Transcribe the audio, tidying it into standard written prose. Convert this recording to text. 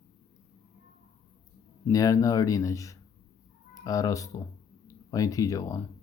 નહેરને અડીને જ આ રસ્તો, અહીંથી જવાનું.